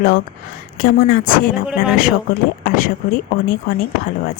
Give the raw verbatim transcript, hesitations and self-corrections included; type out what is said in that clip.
Blog. কেমন আছেন আপনারা সকলে? আশা করি অনেক অনেক ভালো আছেন।